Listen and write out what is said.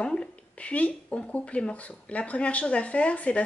Puis on coupe les morceaux. La première chose à faire, c'est